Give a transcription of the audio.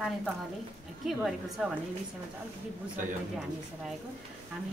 स्थानीय तहले के गरेको छ भन्ने विषयमा चाहिँ अलिकति बुझ्नको निम्ति हामी यसरी आएको। हामी।